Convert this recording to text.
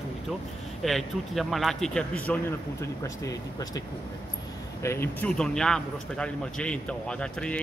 Gratuito, tutti gli ammalati che hanno bisogno appunto di queste cure. In più doniamo all'ospedale di Magenta o ad altri